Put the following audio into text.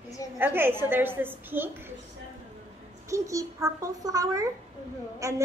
Okay, so there's this pinky purple flower, and